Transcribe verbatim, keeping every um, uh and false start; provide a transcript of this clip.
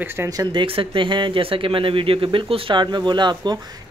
Extension देख सकते हैं। जैसा कि मैंने वीडियो के बिल्कुल स्टार्ट में बोला आपको।